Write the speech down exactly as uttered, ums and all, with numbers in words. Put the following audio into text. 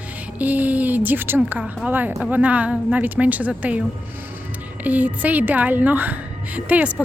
І дівчинка, але вона навіть менше за Тею. І це ідеально. Тея.